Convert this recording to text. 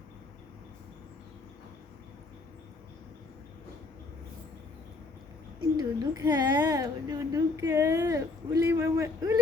দুধু খাও, দুধু খাও, উলে বাবা উলে।